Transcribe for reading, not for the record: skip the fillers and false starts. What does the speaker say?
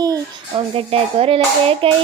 உங்ககிட்ட குரலை கேட்க.